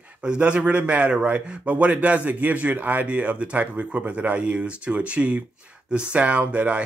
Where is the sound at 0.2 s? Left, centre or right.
Right.